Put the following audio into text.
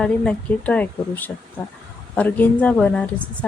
साडी नक्की ट्राय करू शकता. ऑर्गेन्झा बनारसी.